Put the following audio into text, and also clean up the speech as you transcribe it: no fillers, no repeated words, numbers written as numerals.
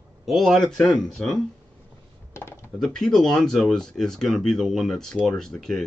All out of 10s, huh? The Pete Alonso is going to be the one that slaughters the case.